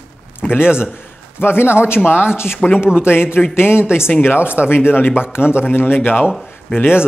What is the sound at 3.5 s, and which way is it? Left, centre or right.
A man's voice, left.